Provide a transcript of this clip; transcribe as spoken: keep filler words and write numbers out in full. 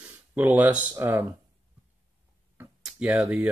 A little less. Um, yeah, the.